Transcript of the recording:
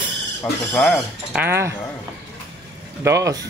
Para empezar. Ah. Dos.